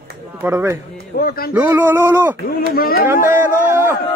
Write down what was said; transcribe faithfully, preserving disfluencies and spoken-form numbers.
Koro be. Lu lu lu lu. Lu lu lu.